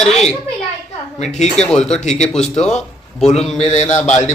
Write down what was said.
अरे. ऐका पहिलं, ऐका. मी ठीक आहे बोलतो, ठीक आहे पुसतो बोलून मी ना बालडी.